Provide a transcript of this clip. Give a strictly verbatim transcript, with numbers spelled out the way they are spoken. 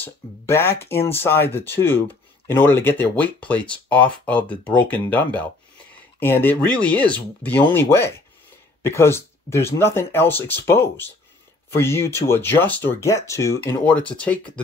Back inside the tube in order to get their weight plates off of the broken dumbbell. And it really is the only way, because there's nothing else exposed for you to adjust or get to in order to take the